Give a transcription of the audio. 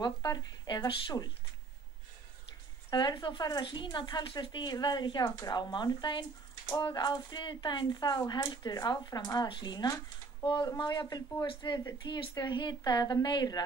Dropar eða súld. Það verður þó farið að hlýna talsvert í veðri hjá okkur á mánudaginn og á þriðjudaginn þá heldur áfram að hlýna og má jafnvel búast við 10 stiga hita eða meira.